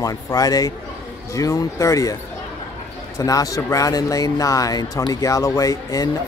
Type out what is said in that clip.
On Friday, June 30th. Tanasha Brown in lane 9, Tony Galloway in